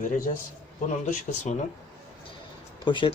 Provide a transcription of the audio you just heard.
Vereceğiz. Bunun dış kısmının poşet.